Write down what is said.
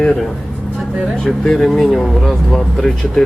Чотири. Чотири мінімум. Раз, два, три, чотири.